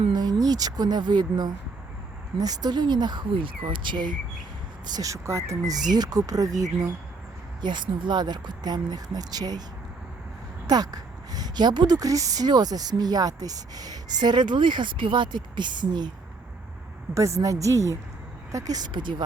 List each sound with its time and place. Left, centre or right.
0.1 s speech: right
4.9 s speech: right
5.7 s speech: right
7.6 s speech: right
10.7 s speech: right
11.9 s speech: right
17.2 s speech: right
18.5 s speech: right
18.9 s speech: right